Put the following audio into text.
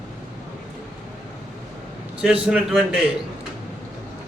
చేసినటువంటి.